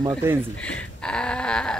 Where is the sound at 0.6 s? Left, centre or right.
Centre.